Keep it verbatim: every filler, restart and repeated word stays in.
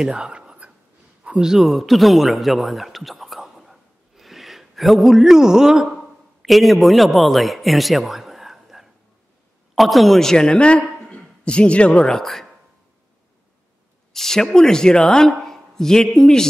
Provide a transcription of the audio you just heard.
Bak. Huzu, tutun bunu zebaniler, tutun bakalım bunu. Ve gulluhu elini boynuna bağlayın, enseye bağlayın. Atın bunu cehenneme zincire vurarak. Sebune ziraan yetmiş.